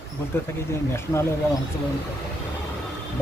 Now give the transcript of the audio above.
বলতে থাকি যে ন্যাশনালে এবার অংশগ্রহণ করো।